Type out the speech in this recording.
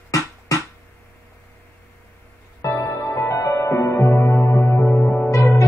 (no speech)